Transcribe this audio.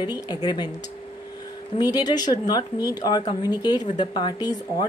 Agreement. The mediator should not meet or communicate with the parties or